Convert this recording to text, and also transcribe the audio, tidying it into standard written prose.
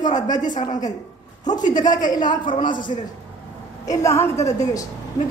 Horaad baadiya saqdhankadi rugti dakaaka ilaa hank farwanaasa sirir ilaa hank dada degesh.